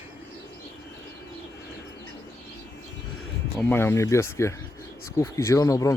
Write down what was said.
O, mają niebieskie skówki, zieloną obrączkę.